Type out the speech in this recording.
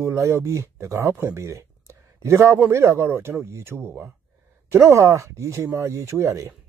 လာရောက်ပြီးတကားဖွင့်ပေးတယ်။ဒီတခါဖွင့်ပေးတာကတော့ကျွန်တော်ရေချိုးဖို့ပါ။ကျွန်တော်ဟာဒီအချိန်မှာရေချိုးရတယ်။